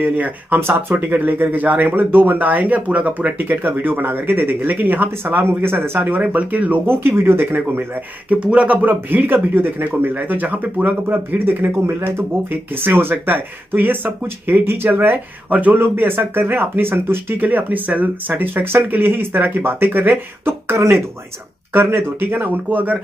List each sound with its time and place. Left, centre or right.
0.0 s speech: right
0.6 s speech: right
0.9 s speech: right
6.0 s speech: right
6.9 s speech: right
8.3 s speech: right
8.8 s speech: right